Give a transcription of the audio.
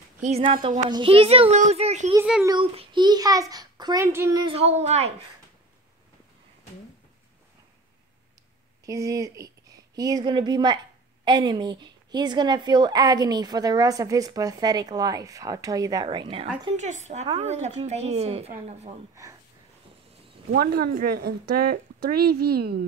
He's not the one who He's a loser. He's a noob. He has cringe in his whole life. He is going to be my enemy. He's going to feel agony for the rest of his pathetic life. I'll tell you that right now. I can just slap you in the face in front of him. 103 views.